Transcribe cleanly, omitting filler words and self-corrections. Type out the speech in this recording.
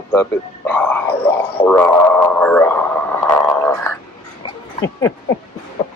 Puppet.